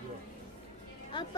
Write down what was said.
아빠.